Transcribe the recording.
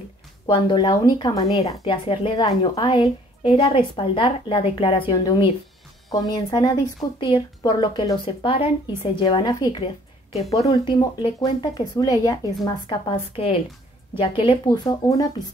Cuando la única manera de hacerle daño a él era respaldar la declaración de Ümit. Comienzan a discutir, por lo que los separan y se llevan a Fikret, que por último le cuenta que Züleyha es más capaz que él, ya que le puso una pistola.